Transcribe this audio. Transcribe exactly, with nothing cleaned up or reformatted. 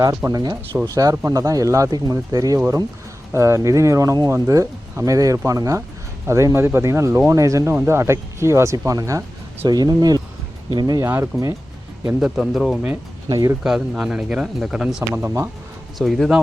Share பண்ணுங்கள். So share பண்ண தான் எல்லாத்துக்கும் வந்து தெரிய வரும். நிதி நிறுவனமும் வந்து அமைதியாக இருப்பானுங்க. அதே மாதிரி பார்த்திங்கன்னா லோன் ஏஜென்ட்டும் வந்து அடக்கி வாசிப்பானுங்க. ஸோ இனிமேல் இனிமேல் யாருக்குமே எந்த தொந்தரவுமே நான் இருக்காதுன்னு நான் நினைக்கிறேன் இந்த கடன் சம்மந்தமாக. ஸோ இதுதான்.